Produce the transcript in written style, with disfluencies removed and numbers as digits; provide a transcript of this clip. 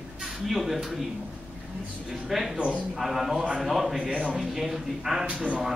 Io per primo, rispetto alle norme che erano vigenti ante